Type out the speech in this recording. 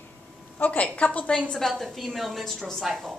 Okay, a couple things about the female menstrual cycle.